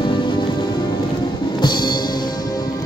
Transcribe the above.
(no speech)